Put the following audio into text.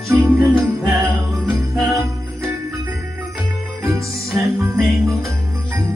Jingle around the clock. Mix and mingle.